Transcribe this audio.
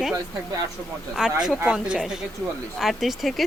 Price থাকবে 850। 850। থেকে 44। 38 থেকে।